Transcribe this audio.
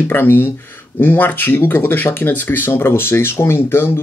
Para mim, um artigo que eu vou deixar aqui na descrição para vocês, comentando.